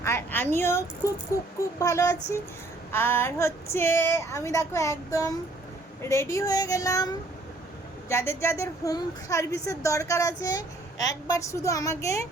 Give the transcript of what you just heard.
আর আমিও খুব খুব খুব ভালো আছি। আর হচ্ছে আমি দেখো একদম রেডি হয়ে গেলাম। যাদের যাদের হোম সার্ভিসের দরকার আছে একবার শুধু আমাকে।